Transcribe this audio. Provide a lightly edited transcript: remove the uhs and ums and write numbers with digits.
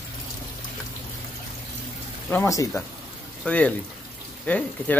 Una masita. Sadieli. ¿Eh? Que.